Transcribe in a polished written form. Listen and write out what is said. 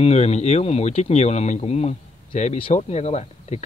Người mình yếu mà muỗi chích nhiều là mình cũng dễ bị sốt nha các bạn. Thì.